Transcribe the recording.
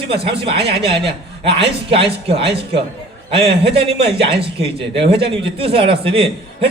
잠시만, 아니야. 안 시켜, 안 시켜, 안 시켜. 아니, 회장님은 이제 안 시켜. 이제 내가 회장님 이제 뜻을 알았으니.